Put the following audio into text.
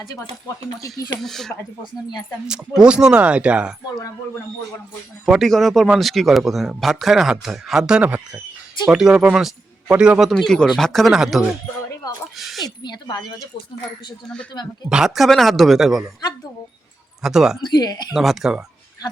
বাজে কথা, পটি মটি কি সমস্ত বাজে প্রশ্ন নিয়ে আসছে, আমি বলবো না। প্রশ্ন না এটা। বলবো না, বলবো না, বলবো না, বলবো না। পটি করার পর মানুষ কি করে প্রথমে? ভাত খায় না হাত ধোয়? হাত ধোয় না ভাত খায়? পটি করার পর তুমি কি করবে? ভাত খাবে না হাত ধোবে? বাবারে বাবা, এই তুমি এত বাজে বাজে প্রশ্ন ধরো কিসের জন্য গো তুমি আমাকে? ভাত খাবে না হাত ধোবে তাই বলো। হাত ধোবো। হাত ধোবা হ্যাঁ। না ভাত খাবা?